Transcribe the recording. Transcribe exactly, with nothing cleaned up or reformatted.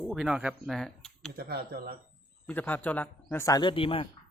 พี่น้องครับนะฮะ มิตรภาพเจ้ารัก มิตรภาพเจ้ารักนะสายเลือดดีมาก